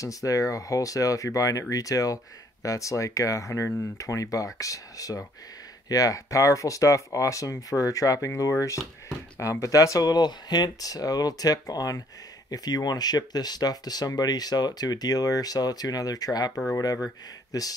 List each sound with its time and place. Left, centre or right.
0.0 s speech: left